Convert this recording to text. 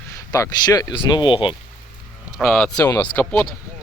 Так, ще з нового. Це у нас капот.